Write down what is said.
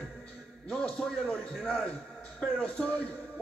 No soy el original, pero soy.